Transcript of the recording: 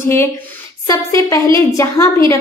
मुझे सबसे पहले जहां भी।